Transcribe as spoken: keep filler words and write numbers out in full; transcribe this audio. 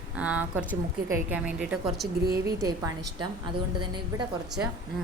കുറച്ച് മുക്കി കഴിക്കാൻ വേണ്ടിയിട്ട് കുറച്ച് ഗ്രേവി ടൈപ്പാണ് ഇഷ്ടം. അതുകൊണ്ട് തന്നെ ഇവിടെ കുറച്ച്.